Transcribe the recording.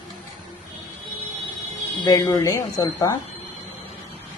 ಬೆಳ್ಳುಳ್ಳಿ ಒಂದು ಸ್ವಲ್ಪ.